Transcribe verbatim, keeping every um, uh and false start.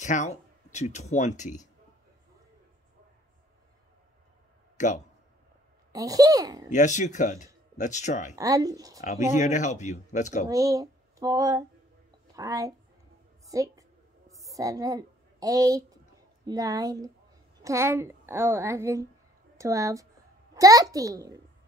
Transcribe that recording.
Count to twenty. Go. I can't. Yes, you could. Let's try. One, I'll be here to help you. Let's go. Three, four, five, six, seven, eight, nine, ten, eleven, twelve, thirteen.